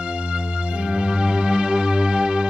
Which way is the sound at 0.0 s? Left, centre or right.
Right.